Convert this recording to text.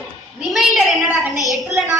Reminder என்னடா கண்ணு? 8ல